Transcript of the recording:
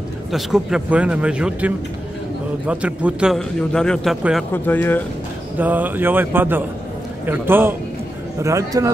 Da skuplja poene, međutim, dva, tri puta je udario tako jako da je ovaj padao. Jel to radite na